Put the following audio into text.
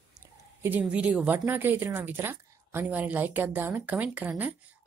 ඉතින් වීඩියෝ එක වටිනවා කියලා හිතෙනවා නම් විතරක් අනිවාර්යෙන් ලයික් එකක් දාන්න, කමෙන්ට් කරන්න.